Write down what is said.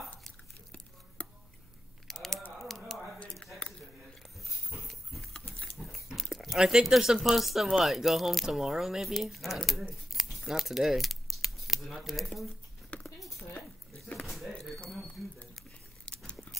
I don't know. I haven't texted them yet. I think they're supposed to, what, go home tomorrow, maybe? Not today. Not today. Is it not today, Kelly? I think it's today. They said today. They're coming home Tuesday.